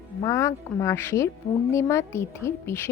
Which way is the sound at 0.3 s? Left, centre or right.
Left.